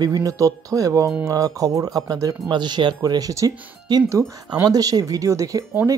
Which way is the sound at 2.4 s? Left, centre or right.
Right.